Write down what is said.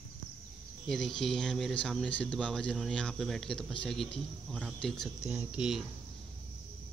ये देखिए, ये है मेरे सामने सिद्ध बाबा, जिन्होंने यहाँ पे बैठ के तपस्या की थी। और आप देख सकते हैं कि।